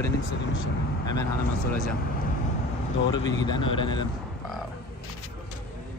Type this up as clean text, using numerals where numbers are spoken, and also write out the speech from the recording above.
Öğreneyim istediğim için hemen hanıma soracağım. Doğru bilgiden öğrenelim. Wow.